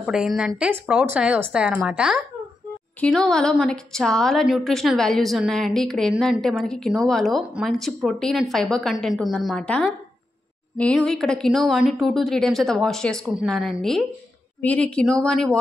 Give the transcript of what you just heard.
అప్పుడు ఏంటంటే స్ప్రౌట్స్ అనేది వస్తాయన్నమాట. కినోవాలో మనకి చాలా న్యూట్రిషనల్ వాల్యూస్ ఉన్నాయండి. ఇక్కడ ఏంటంటే మనకి కినోవాలో మంచి protein and fibre content ఉందన్నమాట. నేను ఇక్కడ కినోవాని 2 to 3 times అయితే వాష్ చేసుకుంటున్నానండి. మీరు ఈ కినోవాని